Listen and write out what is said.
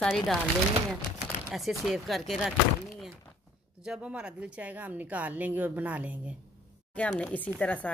सारी डाल लेनी है, ऐसे सेव करके रख लेनी है। तो जब हमारा दिल चाहेगा हम निकाल लेंगे और बना लेंगे। कि हमने इसी तरह।